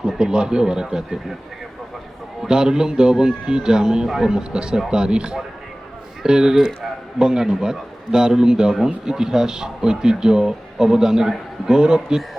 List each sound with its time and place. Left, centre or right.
0.0 s speech: centre
2.4 s speech: centre
12.0 s speech: centre